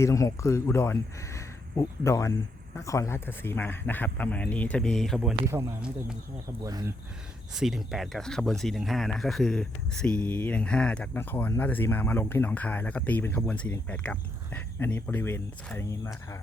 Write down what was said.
416คืออุดร นครราชสีมานะครับ ประมาณนี้จะมีขบวนที่เข้ามาน่าจะมีแค่ขบวน 418 กับขบวน 415 นะก็คือ 415 จากนครราชสีมามาลงที่หนองคาย แล้วก็ตีเป็นขบวน 418 กลับ อันนี้บริเวณสถานีมาทา